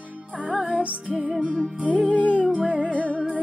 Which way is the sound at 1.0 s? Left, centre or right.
Right.